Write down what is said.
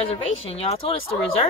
Reservation. Y'all told us to reserve.